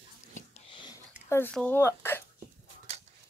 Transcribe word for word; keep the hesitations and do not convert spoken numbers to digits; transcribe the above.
Because look.